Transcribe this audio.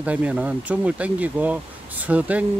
되면은 줌을 당기고 서댕.